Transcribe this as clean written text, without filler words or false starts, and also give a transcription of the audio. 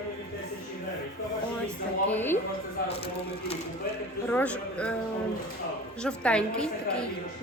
Ось такий. Жовтенький такий.